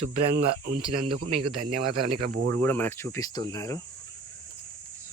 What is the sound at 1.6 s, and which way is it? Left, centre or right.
Speech, right.